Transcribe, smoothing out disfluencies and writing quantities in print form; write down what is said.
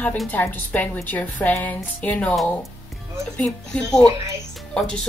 Having time to spend with your friends, you know, people, or to